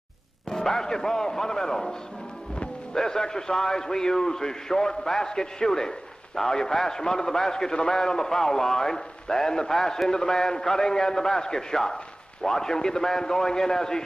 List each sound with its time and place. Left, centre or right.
0.5 s a man's voice: centre